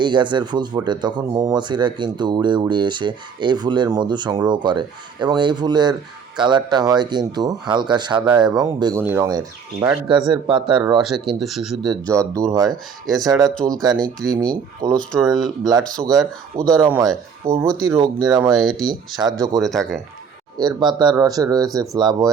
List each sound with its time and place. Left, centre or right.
0.0 s speech: centre
11.0 s speech: centre
11.9 s speech: centre
12.6 s speech: centre
13.8 s speech: centre
14.4 s speech: right
14.9 s speech: centre
16.8 s speech: centre
18.5 s speech: centre
18.9 s speech: centre
19.5 s speech: centre
20.6 s speech: centre